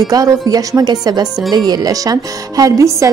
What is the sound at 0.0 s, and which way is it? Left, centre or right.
A woman's voice, right.